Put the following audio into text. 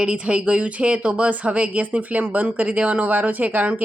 Ready થઈ ગયું છે. તો બસ હવે ગેસની ફ્લેમ બંધ કરી દેવાનો વારો છે, કારણ કે